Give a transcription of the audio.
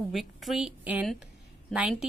Victory in 19.